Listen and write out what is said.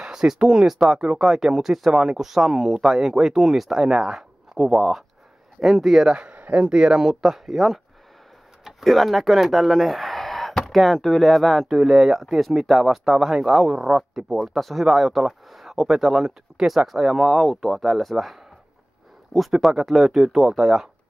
Siis tunnistaa kyllä kaiken, mutta sitten se vaan niinku sammuu tai niinku ei tunnista enää kuvaa. En tiedä, mutta ihan hyvän näköinen tällainen kääntyilee ja vääntyilee ja ties mitä vastaa vähän niinku auton rattipuoli. Tässä on hyvä opetella nyt kesäksi ajamaan autoa tällaisella. Uspipaikat löytyy tuolta ja.